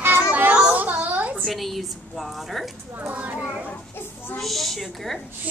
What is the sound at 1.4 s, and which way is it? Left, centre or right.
A woman's voice, centre.